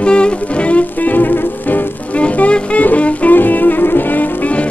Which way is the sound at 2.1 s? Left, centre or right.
Left.